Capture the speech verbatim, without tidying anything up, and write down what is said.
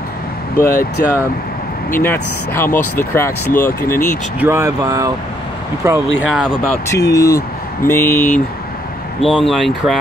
But um, I mean, that's how most of the cracks look. And in each drive aisle, you probably have about two main long line cracks.